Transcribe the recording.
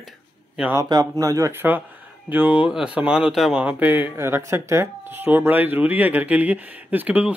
यहाँ पे आप अपना जो एक्स्ट्रा जो सामान होता है वहाँ पे रख सकते हैं। तो स्टोर बड़ा ही ज़रूरी है घर के लिए। इसके बिल्कुल।